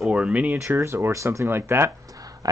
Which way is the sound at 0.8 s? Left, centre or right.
Right.